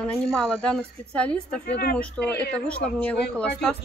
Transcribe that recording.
Нанимала данных специалистов, я думаю, что это вышло мне около 100.